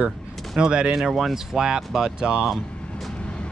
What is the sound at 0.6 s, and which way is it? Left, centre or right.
Speech, right.